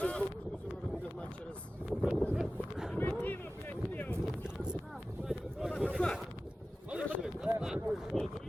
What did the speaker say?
Бабушку все надо буде гнати через.